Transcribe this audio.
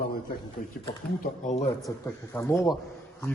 Даною технікою типа круто, але це техніка нова.